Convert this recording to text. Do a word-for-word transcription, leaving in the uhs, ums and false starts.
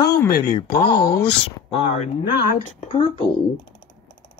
How many balls are not purple?